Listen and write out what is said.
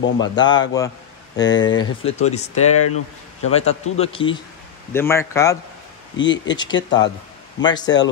Bomba d'água, refletor externo, já vai estar tudo aqui demarcado e etiquetado. Marcelo.